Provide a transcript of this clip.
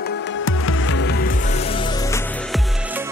(no speech)